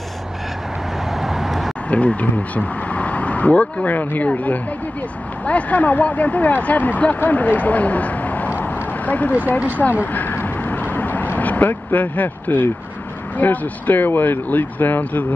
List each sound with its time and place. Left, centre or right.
1.1 s vehicle: centre
1.9 s speech: left
5.4 s speech: left
8.5 s a sound: left
10.1 s vehicle: left
13.4 s speech: left